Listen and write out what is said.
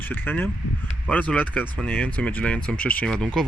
Oświetleniem oraz lotkę zasłaniającą i oddzielającą przestrzeń ładunkową.